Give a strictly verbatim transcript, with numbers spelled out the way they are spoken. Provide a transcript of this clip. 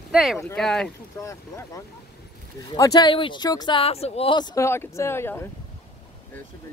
There we go. I'll tell you which chook's ass it was, I can tell you. Yeah, it should be.